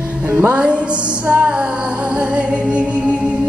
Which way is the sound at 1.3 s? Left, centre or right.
Right.